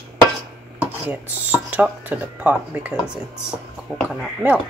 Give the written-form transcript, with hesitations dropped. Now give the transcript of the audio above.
Get stuck to the pot because it's coconut milk.